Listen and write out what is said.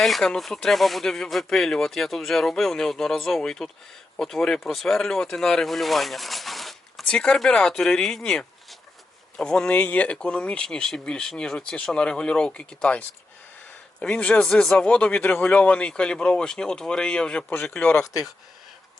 Ну тут треба буде випилювати. Я тут вже робив неодноразово і тут отвори просверлювати на регулювання. Ці карбюратори рідні, вони є економічніші більш, ніж оці, що на регулювання китайські. Він вже з заводу відрегульований, калібровочні отвори є вже по жикльорах тих.